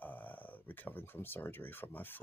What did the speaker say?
recovering from surgery for my foot.